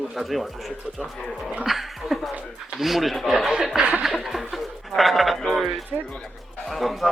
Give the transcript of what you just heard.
나중에 와주실 거죠? 눈물이 자꾸 나. 하나, 둘, 셋.